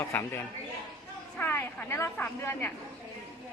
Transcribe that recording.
อบ3 เดือน ใช่ค่ะในรอบ3 เดือนเนี่ย